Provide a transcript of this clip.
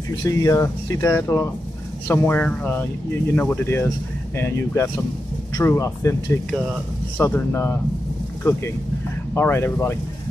If you see that somewhere, you know what it is, and you've got some true, authentic Southern cooking. All right, everybody.